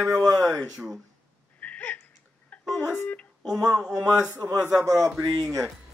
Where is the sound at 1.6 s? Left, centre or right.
Left.